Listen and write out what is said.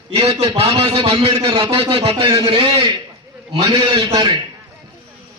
ಇವತ್ತು ಬಾಬಾ ಸಾಹೇಬ್ ಅಂಬೇಡ್ಕರ್ ರಥೋತ್ಸವ ಬರ್ತಾ ಇದೆ ಅಂದ್ರೆ ಮನೆಗಳಲ್ಲಿದ್ದಾರೆ.